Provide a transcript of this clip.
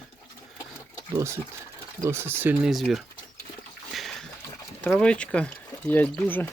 Досить, досить сильний звір. Травичка, їдять дуже.